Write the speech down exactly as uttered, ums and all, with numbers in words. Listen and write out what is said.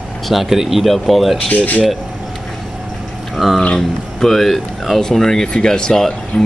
It's not gonna eat up all that shit yet. Um, but I was wondering if you guys thought.